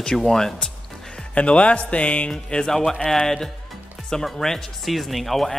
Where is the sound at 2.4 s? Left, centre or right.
Centre.